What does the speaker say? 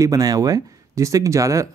बनाया हुआ है, जिससे कि ज़्यादा।